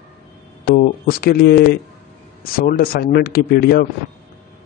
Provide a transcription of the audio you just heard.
तो उसके लिए सोल्ड असाइनमेंट की PDF।